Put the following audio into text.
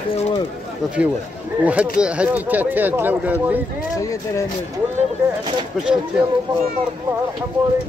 فيها والو. ما فيها والو. وهاد تاع تادله ولا منين؟ هي درهم. باش خدتيها؟